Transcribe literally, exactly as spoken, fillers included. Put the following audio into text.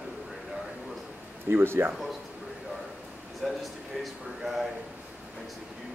Under the radar. He wasn't He was, yeah. close to the radar. Is that just a case where a guy makes a huge